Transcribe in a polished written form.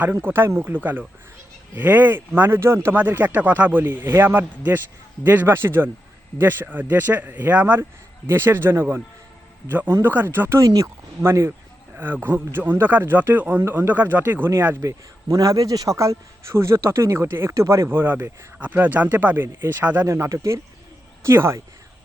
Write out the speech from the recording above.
হারুন কোথায় মুখ লুকালো? হে মানুষজন, তোমাদেরকে একটা কথা বলি, হে আমার দেশবাসীজন, দেশে, হে আমার দেশের জনগণ, অন্ধকার যতই মানে অন্ধকার যতই ঘনিয়ে আসবে, মনে হবে যে সকাল সূর্য ততই নিকটে, একটু পরে ভোর হবে। আপনারা জানতে পাবেন এই সাজানো নাটকের কি হয়।